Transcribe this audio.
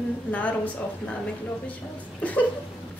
Nahrungsaufnahme, glaube ich, war's.